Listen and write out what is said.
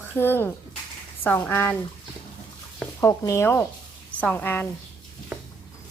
ครึ่ง 2 อัน 6 นิ้ว 2 อัน